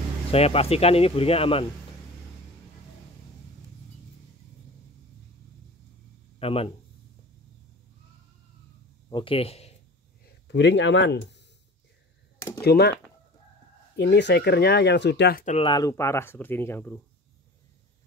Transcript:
Saya pastikan ini buringnya aman. Aman. Oke, buring aman. Cuma ini sekernya yang sudah terlalu parah seperti ini Kang Bro.